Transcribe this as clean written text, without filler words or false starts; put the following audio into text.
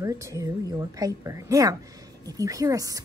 To your paper. Now, if you hear a